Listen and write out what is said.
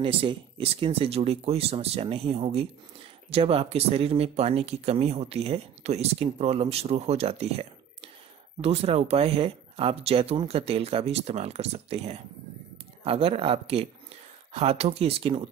से स्किन से जुड़ी कोई समस्या नहीं होगी। जब आपके शरीर में पानी की कमी होती है तो स्किन प्रॉब्लम शुरू हो जाती है। दूसरा उपाय है, आप जैतून का तेल का भी इस्तेमाल कर सकते हैं। अगर आपके हाथों की स्किन।